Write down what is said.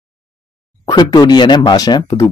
Kryptonian နဲ့ Martian ဘယ်သူ